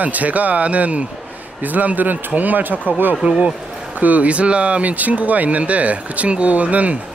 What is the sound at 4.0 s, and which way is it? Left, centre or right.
A man's voice, right.